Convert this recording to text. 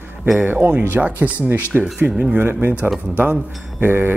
Oynayacağı kesinleşti. Filmin yönetmeni tarafından.